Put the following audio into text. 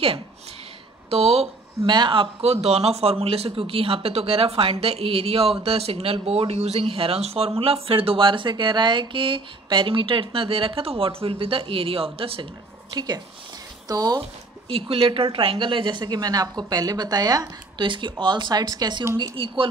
है, तो मैं आपको दोनों फॉर्मूले से, क्योंकि यहाँ पे तो कह रहा है find the area of the signal board using Heron's formula, फिर दोबारा से कह रहा है कि पेरीमीटर इतना दे रखा है तो what will be the area of the signal board. ठीक है, तो इक्विलेटरल ट्रायंगल है जैसे कि मैंने आपको पहले बताया, तो इसकी ऑल साइड्स कैसी होंगी, इक्वल।